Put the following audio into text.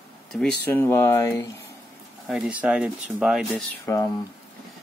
The reason why I decided to buy this from